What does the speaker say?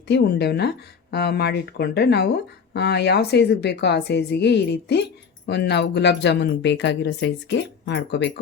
ಉಂಡೆನ ಮಾಡಿಟ್ಕೊಂಡ್ರೆ ನಾವು ಯಾವ ಸೈಜಿಗೆ ಬೇಕೋ ಆ ಸೈಜಿಗೆ ಈ ರೀತಿ ಒಂದು ನಾವು ಗುಲಾಬ್ ಜಾಮೂನ್ಗೆ ಬೇಕಾಗಿರೋ ಸೈಜ್ಗೆ ಮಾಡ್ಕೋಬೇಕು.